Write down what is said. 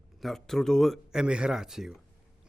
На трудову еміграцію.